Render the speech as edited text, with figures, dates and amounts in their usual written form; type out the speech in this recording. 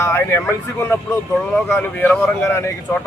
ఆయన ఎమ్మెల్సీగా ఉన్నప్పుడు దొడలో కానీ వీరవరం కానీ అనేక చోట్ల.